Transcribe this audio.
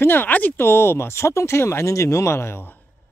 그냥 아직도 막 소똥탱이 맞는 집 너무 많아요.